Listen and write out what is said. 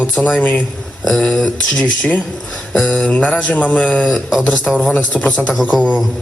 Co najmniej 30. Na razie mamy odrestaurowanych w 100% około